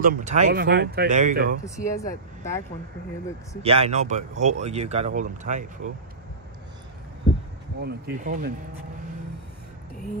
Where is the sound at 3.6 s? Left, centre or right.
Centre.